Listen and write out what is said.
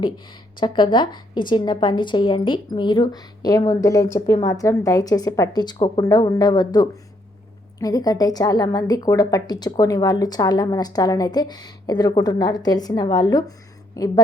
చక్కగా ఈ చిన్న పని చేయండి. మీరు ఏముందిలే అని చెప్పి మాత్రం దయచేసి పట్టించుకోకుండా ఉండవద్దు. ఎందుకంటే చాలామంది కూడా పట్టించుకొని వాళ్ళు చాలా నష్టాలను అయితే ఎదుర్కొంటున్నారు. తెలిసిన వాళ్ళు. ఇబ్బంది.